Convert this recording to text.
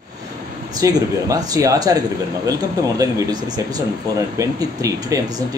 Sri Guru Namaha, Sri Acharya Guru Namaha. Welcome to Mridangam Video Series episode 423. Today I am presenting